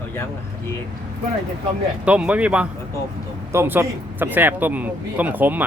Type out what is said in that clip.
เอายังอ่ะอีก เมื่อไหร่จะต้มเนี่ย ต้มไม่มีบ่ ต้มต้ม ต้มสดแซ่บๆต้มต้มขมอ่ะ